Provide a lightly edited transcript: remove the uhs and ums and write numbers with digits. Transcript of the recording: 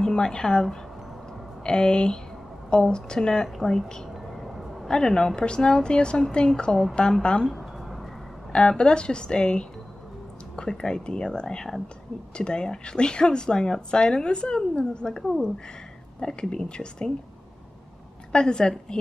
He might have a alternate, like, I don't know, personality or something called BamBam. But that's just a quick idea that I had today, actually. I was lying outside in the sun and I was like, oh, that could be interesting. But as I said, he